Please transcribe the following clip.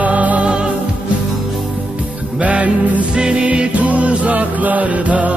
Ben seni tuzaklarda.